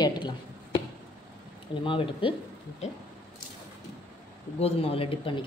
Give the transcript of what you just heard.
எடுத்துக்கலாம். கொஞ்சம் மாவு எடுத்து விட்டு கோதுமை மாவில் டிப் பண்ணி.